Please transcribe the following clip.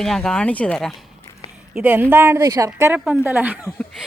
ഞാൻ കാണിച്ചു തരാം. ഇതെന്താണിത്? ശർക്കര പന്തലാണോ?